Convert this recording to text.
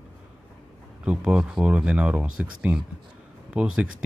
2 power 4 வந்து என்ன வரும்? 16. இப்போது 16.